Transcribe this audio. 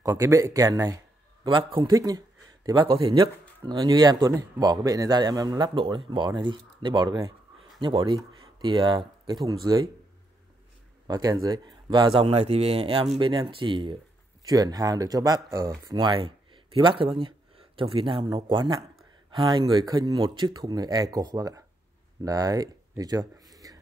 Còn cái bệ kèn này các bác không thích nhé thì bác có thể nhấc như em Tuấn này, bỏ cái bệ này ra để em lắp độ đấy, bỏ này đi, đấy bỏ được cái này, nhấc bỏ đi thì cái thùng dưới và kèn dưới. Và dòng này thì bên em chỉ chuyển hàng được cho bác ở ngoài phía Bắc thôi bác nhé. Trong phía Nam nó quá nặng, hai người khênh một chiếc thùng này e cổ bác ạ. Đấy, được chưa?